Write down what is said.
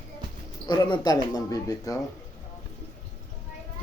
Wala nang talent ng bibi ko.